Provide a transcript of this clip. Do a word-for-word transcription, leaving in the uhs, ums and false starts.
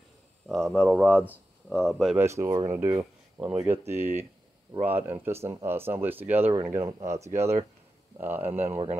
uh, metal rods. Uh, but basically what we're gonna do when we get the rod and piston uh, assemblies together, we're gonna get them uh, together, uh, and then we're gonna